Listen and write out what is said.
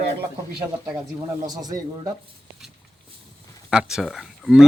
1,20,000 টাকা জীবনের লস আছে এই গরুটা। আচ্ছা।